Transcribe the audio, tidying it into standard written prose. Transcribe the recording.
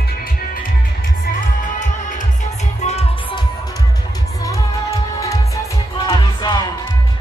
Allez, ça.